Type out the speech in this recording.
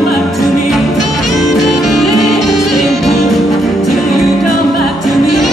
Back to me. Stay put till you come back to me.